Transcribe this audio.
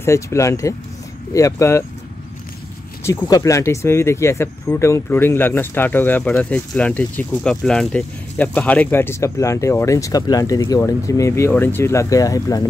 Size plant है। ये आपका चीकू का प्लांट है, इसमें भी देखिए ऐसा फ्रूट एवं फ्लोरिंग लगना स्टार्ट हो गया। बड़ा साइज प्लांट है, चीकू का प्लांट है। ये आपका हर एक वैरायटीज का प्लांट है। ऑरेंज का प्लांट है, देखिए ऑरेंज में भी ऑरेंज भी लग गया है प्लांट।